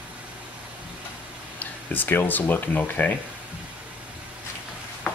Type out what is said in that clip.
His gills are looking okay.